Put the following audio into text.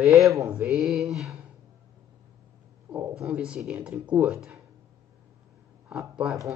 Ver, vamos ver. Ó, vamos ver se ele entra em curta. Rapaz, vamos.